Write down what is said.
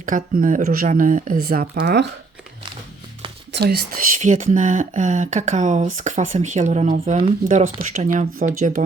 Delikatny, różany zapach. Co jest świetne, kakao z kwasem hialuronowym do rozpuszczenia w wodzie.